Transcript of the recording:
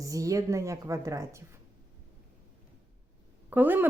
З'єднання квадратів. Коли ми